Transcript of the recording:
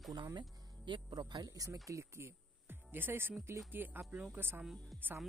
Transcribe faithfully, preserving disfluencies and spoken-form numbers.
कोना में एक प्रोफाइल, इसमें क्लिक किए। जैसे इसमें क्लिक किए आप लोगों के साम, सामने।